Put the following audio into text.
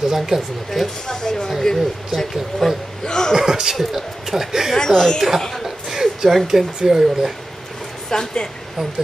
じゃあじゃんけんするんだっけ？最初はグー、じゃんけんぽい。よし、何？じゃんけん強い俺。 3点。 3点。